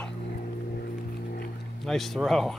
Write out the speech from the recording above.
Nice throw.